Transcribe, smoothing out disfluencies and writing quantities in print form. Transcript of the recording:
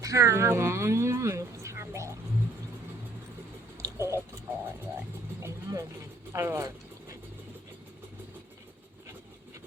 อืม อร่อย